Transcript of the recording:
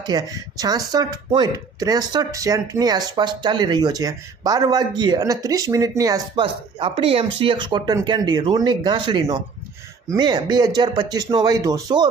66.63 સેન્ટની આસપાસ ચાલી રહ્યો છે. 12 વાગ્યે અને 30 મિનિટની આસપાસ આપણી MCX cotton candy રૂની ગાંસડીનો મે 2025નો વાયદો 100.